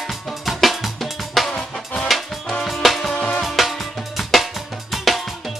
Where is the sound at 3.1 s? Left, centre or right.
Left.